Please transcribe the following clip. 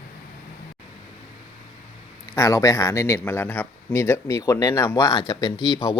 ลองไปหาในเน็ตมาแล้วนะครับ มีคนแนะนำว่าอาจจะเป็นที่ power